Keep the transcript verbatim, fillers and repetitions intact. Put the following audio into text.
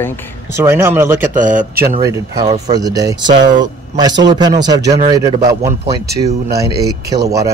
So right now I'm gonna look at the generated power for the day. So my solar panels have generated about one point two nine eight kilowatt.